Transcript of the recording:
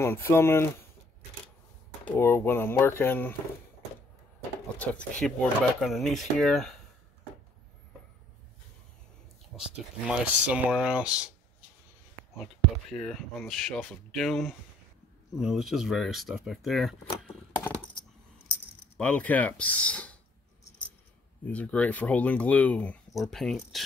When I'm filming or when I'm working, I'll tuck the keyboard back underneath here. I'll stick the mice somewhere else, like up here on the shelf of doom. You know, there's just various stuff back there. Bottle caps. These are great for holding glue or paint.